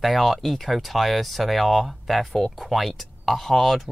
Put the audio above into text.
They are eco tyres, so they are therefore quite a hard